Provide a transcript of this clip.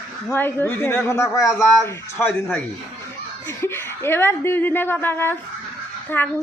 ভয় 2 দিনের কথা কয়া যা 6 দিন থাকি। এবার 2 দিনের কথা কাজ থাকু।